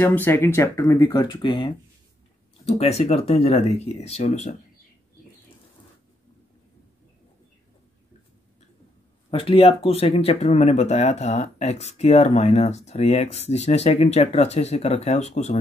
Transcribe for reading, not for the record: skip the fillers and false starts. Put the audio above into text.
हम second chapter में भी कर चुके हैं, तो कैसे करते हैं जरा देखिए सॉल्यूशन। फर्स्टली आपको सेकंड चैप्टर में मैंने बताया था x square minus 3x, जिसने सेकंड चैप्टर अच्छे से कर रखा है उसको समझ।